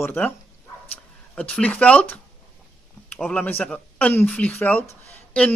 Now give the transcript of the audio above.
Hè? Het vliegveld, of laat me zeggen, een vliegveld in.